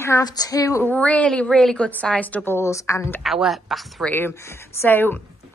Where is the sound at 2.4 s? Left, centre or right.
Left.